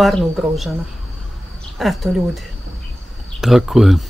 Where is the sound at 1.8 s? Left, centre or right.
Centre.